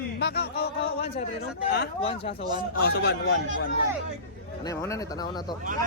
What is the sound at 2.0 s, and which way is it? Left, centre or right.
Speech, centre.